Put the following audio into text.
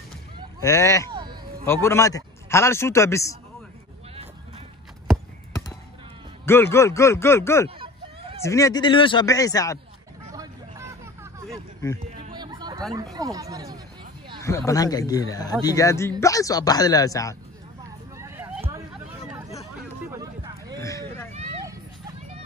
Waa ku dhamaatay. Halaal shoot waa bis. Goal, goal, goal, goal, goal. Sifniya haddii dhali weyso waa bixi saacad. Banaanka geela. Haddii baxayso waa baxda lahaa saacad.